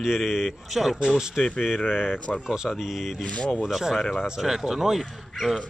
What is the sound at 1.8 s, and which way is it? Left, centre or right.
Speech, left.